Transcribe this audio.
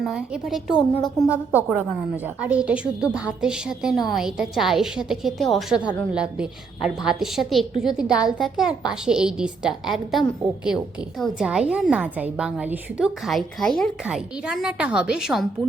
নয়। এবার একটু অন্যরকম ভাবে পকোড়া বানানো যাক। আর এটা শুধু ভাতের সাথে নয়, এটা চায়ের সাথে খেতে অসাধারণ লাগবে। আর ভাতের সাথে একটু যদি ডাল থাকে আর পাশে এই ডিশটা একদম ওকে ওকে। তাও যাই আর না যাই, বাঙালি শুধু খাই খাই আর খাই। এই রান্নাটা হবে সম্পূর্ণ।